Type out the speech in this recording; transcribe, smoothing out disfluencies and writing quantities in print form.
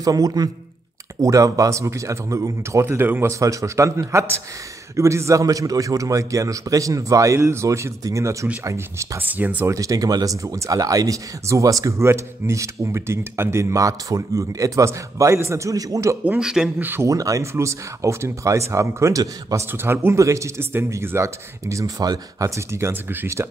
Vermuten? Oder war es wirklich einfach nur irgendein Trottel, der irgendwas falsch verstanden hat? Über diese Sache möchte ich mit euch heute mal gerne sprechen, weil solche Dinge natürlich eigentlich nicht passieren sollten. Ich denke mal, da sind wir uns alle einig. Sowas gehört nicht unbedingt an den Markt von irgendetwas, weil es natürlich unter Umständen schon Einfluss auf den Preis haben könnte, was total unberechtigt ist, denn wie gesagt, in diesem Fall hat sich die ganze Geschichte